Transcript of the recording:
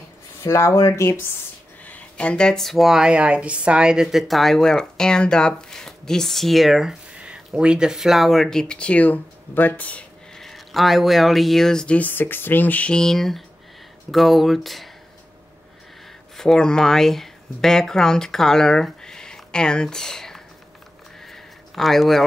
Flower dips, and that's why I decided that I will end up this year with the flower dip too, but I will use this Xtreme Sheen Gold for my background color, and I will